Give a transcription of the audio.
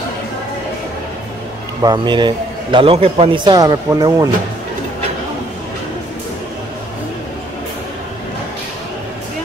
Va, mire, la lonja empanizada me pone una.